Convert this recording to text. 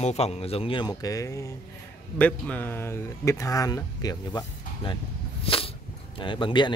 Mô phỏng giống như là một cái bếp than đó, kiểu như vậy. Này. Đấy, bằng điện.